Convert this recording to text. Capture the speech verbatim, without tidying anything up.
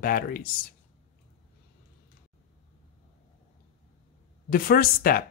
Batteries. The first step